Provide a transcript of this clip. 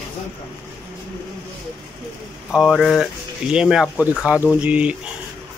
और ये मैं आपको दिखा दूं जी।